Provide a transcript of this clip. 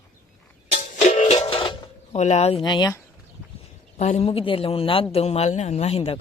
ઓલા આવીને અહીંયા ભારી મૂકી દે એટલે હું નાખ દઉં માલને અને વાહિંદા.